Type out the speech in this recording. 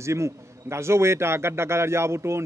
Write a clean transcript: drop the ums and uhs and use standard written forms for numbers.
Ezimu nga zo weetaaga ddagala lya butonde.